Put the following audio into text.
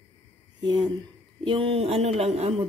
Yan. Yung ano lang amo.